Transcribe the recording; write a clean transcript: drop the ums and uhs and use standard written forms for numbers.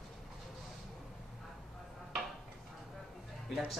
Vinaka.